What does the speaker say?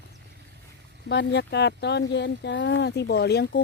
บรรยากาศตอนเย็นจ้าที่บ่อเลี้ยงกุ้ง